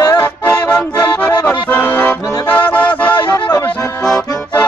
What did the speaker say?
Эх, тӑвансем, тӑвансем, мӗне каласа юрлам-ши? Тытса.